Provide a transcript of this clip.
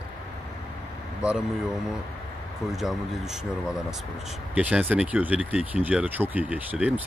Varımı yoğumu koyacağımı diye düşünüyorum Adanaspor için. Geçen seneki özellikle ikinci yarı çok iyi geçti değil mi?